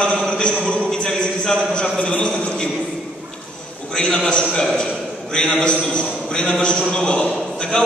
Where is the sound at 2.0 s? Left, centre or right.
Left.